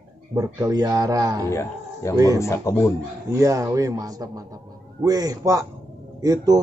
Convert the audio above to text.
Berkeliaran. Iya, yang merusak kebun. Iya, wih, mantap, mantap, mantap. Wih, Pak, itu.